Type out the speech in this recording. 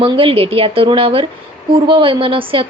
मंगलगेट या तरुणावर पूर्ववैमनस्यातून.